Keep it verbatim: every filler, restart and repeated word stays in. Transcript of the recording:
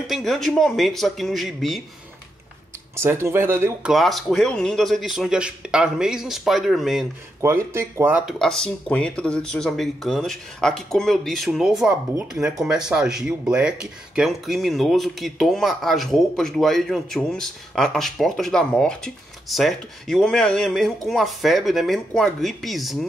Tem grandes momentos aqui no gibi, certo? Um verdadeiro clássico, reunindo as edições de Amazing Spider-Man quarenta e quatro a cinquenta das edições americanas. Aqui, como eu disse, o novo Abutre, né, começa a agir, o Black, que é um criminoso que toma as roupas do Adrian Toomes, as portas da morte, certo? E o Homem-Aranha, mesmo com a febre, né, mesmo com a gripezinha,